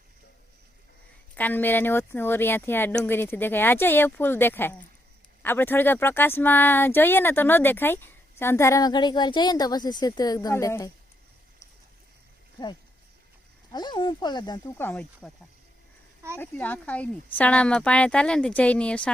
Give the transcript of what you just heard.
કાનમેરાની ઓરિયાથી આ ડુંગળીથી દેખાય. આજે એ ફૂલ દેખાય. આપણે થોડીક વાર પ્રકાશમાં જોઈએ ને તો ન દેખાય, અંધારામાં ઘડીક વાર જોઈએ ને તો પછી સીધું એકદમ દેખાય. અલે હું ફોલે દઉં, તું કામ જ કથા એટલે આ ખાય નહીં. સણામાં પાણી તાલે ને તો જઈને.